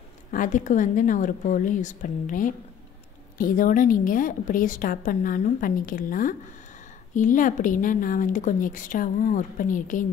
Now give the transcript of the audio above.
அதுக்கு வந்து நான் ஒரு பேர்லும் யூஸ் பண்ணுறேன். இதோட நீங்கள் இப்படியே ஸ்டாப் பண்ணாலும் பண்ணிக்கலாம். இல்லை அப்படின்னா நான் வந்து கொஞ்சம் எக்ஸ்ட்ராவும் ஒர்க் பண்ணியிருக்கேன்.